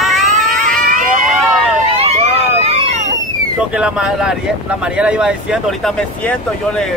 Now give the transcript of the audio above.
Lo que la Mariela iba diciendo, ahorita me siento, yo le